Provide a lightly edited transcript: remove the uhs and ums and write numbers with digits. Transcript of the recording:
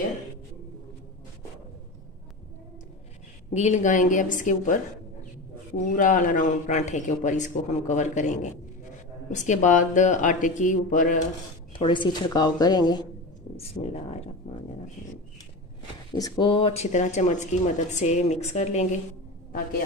घी लगाएंगे अब इसके ऊपर, पूरा राउंड पराठे के ऊपर इसको हम कवर करेंगे। उसके बाद आटे के ऊपर थोड़ी सी छिड़काव करेंगे। बिस्मिल्लाहिर्रहमानिर्रहीम। इसको अच्छी तरह चम्मच की मदद से मिक्स कर लेंगे ताकि।